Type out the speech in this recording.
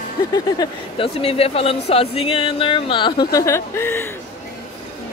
Então se me ver falando sozinha é normal.